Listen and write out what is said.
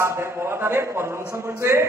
মলাধারের পরের অংশ বসবে।